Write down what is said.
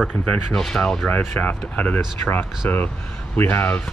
Conventional style drive shaft out of this truck. So we have